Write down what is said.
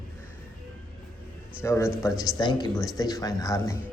Все вже тепер чистенький, блистить, файн, гарний.